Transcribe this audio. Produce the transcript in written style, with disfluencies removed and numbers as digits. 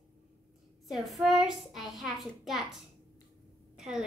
So first I have to cut color.